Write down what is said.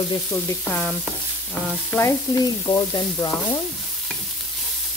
This will become slightly golden brown.